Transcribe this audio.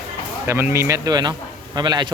แต่มันมีเม็ดด้วยเนาะไม่เป็นไร